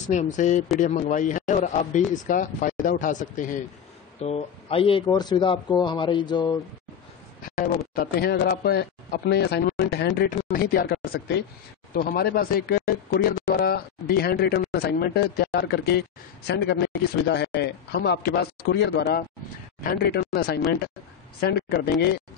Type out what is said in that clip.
ने हमसे पीडीएफ मंगवाई है और आप भी इसका फ़ायदा उठा सकते हैं। तो आइए एक और सुविधा आपको हमारी जो है वो बताते हैं। अगर आप अपने assignment hand written नहीं तैयार कर सकते तो हमारे पास एक कुरियर द्वारा भी hand written assignment तैयार करके सेंड करने की सुविधा है। हम आपके पास कुरियर द्वारा hand written assignment send कर देंगे।